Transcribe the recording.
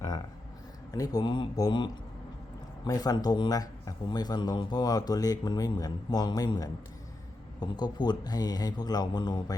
อันนี้ผม ไม่ฟันธงนะผมไม่ฟันธงเพราะว่าตัวเลขมันไม่เหมือนมองไม่เหมือน ผมก็พูดให้พวกเรามโนไป